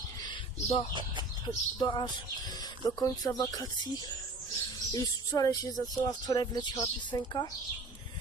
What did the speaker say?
Aż do końca wakacji. Już wczoraj się zaczęła, wczoraj wleciała piosenka.